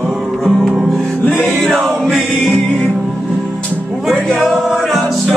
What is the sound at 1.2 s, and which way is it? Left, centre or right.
Music, left.